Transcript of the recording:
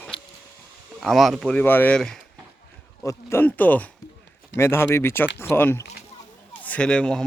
আমার পরিবারের অত্যন্ত মেধাবী বিচক্ষণ ছেলে।